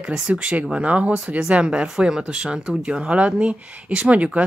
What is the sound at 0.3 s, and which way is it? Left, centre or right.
Speech, right.